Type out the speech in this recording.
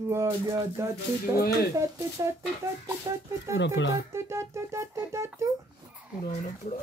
आ गया। तातू तातू तातू तातू तातू तातू तातू तातू तातू तातू।